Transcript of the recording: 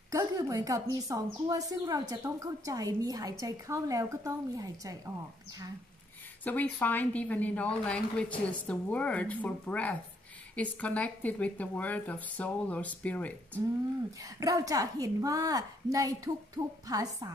ก็คือเหมือนกับมีสองขั้วซึ่งเราจะต้องเข้าใจมีหายใจเข้าแล้วก็ต้องมีหายใจออกนะคะ So we find even in all languages the word for breath is connected with the word of soul or spirit. เราจะเห็นว่าในทุกๆภาษา